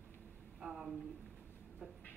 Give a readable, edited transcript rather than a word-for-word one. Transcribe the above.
But